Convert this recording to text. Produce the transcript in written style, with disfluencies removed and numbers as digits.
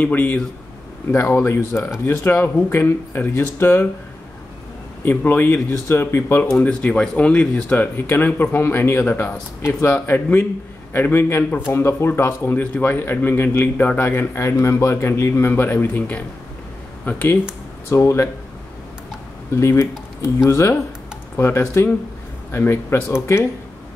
Anybody is that all the user. Registrar, who can register employee, register people on this device, only register. He cannot perform any other task. If the admin can perform the full task on this device. Admin can delete data, can add member, can delete member, everything can. Okay, so let leave it user for the testing. I make press OK.